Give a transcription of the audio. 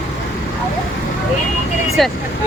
Sir.